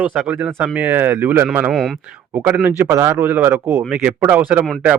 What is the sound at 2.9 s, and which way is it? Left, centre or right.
Speech, right.